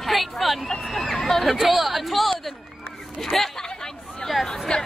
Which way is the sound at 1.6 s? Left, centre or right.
Centre.